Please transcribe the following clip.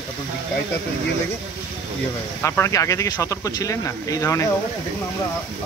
তারপর গাড়িটাতে ইয়ে লেগে ইয়ে হয়ে গেছে। আপনারা কি আগে থেকে সতর্ক ছিলেন না এই ধরনের? হ্যাঁ, অবশ্যই। দেখুন, আমরা।